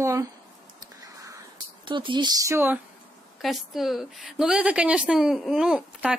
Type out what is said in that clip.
Тут еще... Ну, вот это, конечно, ну, так.